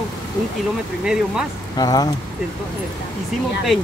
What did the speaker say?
1,5 kilómetros más. Ajá. Entonces, hicimos